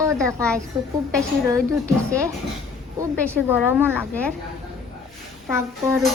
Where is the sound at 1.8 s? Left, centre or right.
Centre.